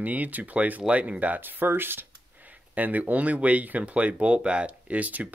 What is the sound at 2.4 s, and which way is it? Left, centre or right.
Speech, right.